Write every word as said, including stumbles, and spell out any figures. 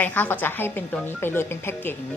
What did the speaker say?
คะเขาจะให้เป็นตัวนี้ไปเลยเป็นแพ็กเกจอย่างนี้